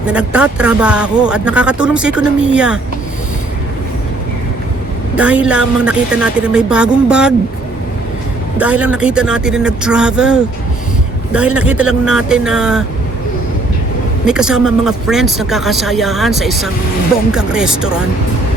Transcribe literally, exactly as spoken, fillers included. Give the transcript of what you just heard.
Na nagtatrabaho at nakakatulong sa ekonomiya. Dahil lamang nakita natin na may bagong bag. Dahil lang nakita natin na nag-travel. Dahil nakita lang natin na may kasama mga friends nagkakasayahan sa isang bonggang restaurant.